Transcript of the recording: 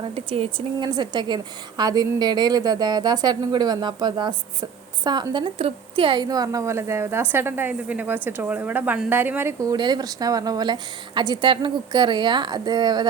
പറഞ്ഞിട്ട് ചേച്ചിനെ ഇങ്ങനെ സെറ്റാക്കിയത്. അതിന്റെ ഇടയിൽ ഇതാ ദേവദാസേട്ടനും കൂടി വന്നു. അപ്പോൾ എന്താണ് തൃപ്തിയായി എന്ന് പറഞ്ഞ പോലെ ദേവദാസേട്ടന്റെ ആയിരുന്നു പിന്നെ കുറച്ച് ട്രോൾ. ഇവിടെ ഭണ്ഡാരിമാർ കൂടിയാൽ പ്രശ്നമാണ് പറഞ്ഞ പോലെ അജിത്തേട്ടന് കുക്ക് അറിയുക, അത്.